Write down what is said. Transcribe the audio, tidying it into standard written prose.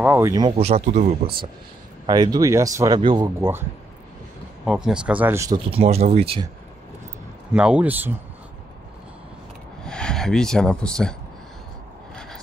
И не мог уже оттуда выбраться. А иду я с Воробьевых гор. Вот мне сказали, что тут можно выйти на улицу. Видите, она просто.